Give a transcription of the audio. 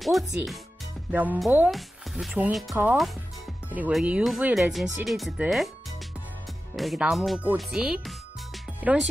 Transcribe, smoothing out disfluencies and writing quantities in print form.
꼬지, 면봉, 종이컵, 그리고 여기 UV 레진 시리즈들, 여기 나무 꼬지, 이런.